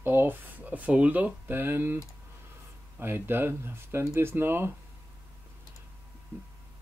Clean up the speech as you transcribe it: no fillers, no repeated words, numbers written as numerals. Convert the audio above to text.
Of a folder. Then I have done this now.